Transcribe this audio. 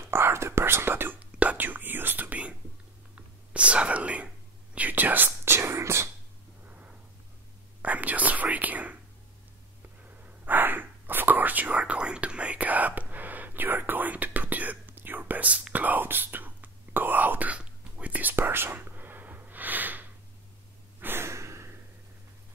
Are the person that you used to be. Suddenly, you just change. I'm just freaking. And of course, you are going to make up. You are going to put your best clothes to go out with this person.